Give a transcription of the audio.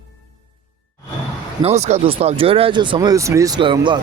નમસ્કાર દોસ્તો, આપ જોઈ રહ્યા છો સમય ડિજિટલ અમદાવાદ.